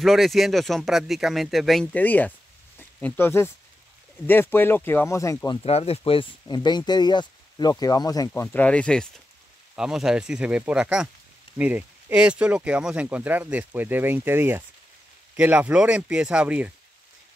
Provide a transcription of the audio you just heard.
Floreciendo son prácticamente 20 días. Entonces, después lo que vamos a encontrar después en 20 días, lo que vamos a encontrar es esto. Vamos a ver si se ve por acá. Mire, esto es lo que vamos a encontrar después de 20 días. Que la flor empieza a abrir.